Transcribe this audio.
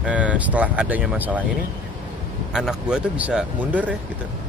Setelah adanya masalah ini, anak gue tuh bisa mundur ya gitu.